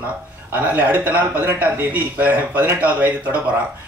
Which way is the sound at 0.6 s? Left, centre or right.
Right.